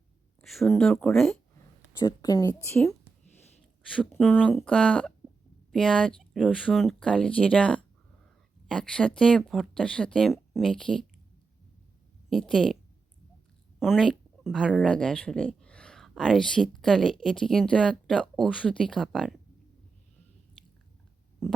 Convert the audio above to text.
সুন্দর করে চটকে নিচ্ছি। শুকনো লঙ্কা, পেঁয়াজ, রসুন, কালিজিরা একসাথে ভর্তার সাথে মেখে নিতে অনেক ভালো লাগে আসলে। আর এই শীতকালে এটি কিন্তু একটা ঔষধি খাবার।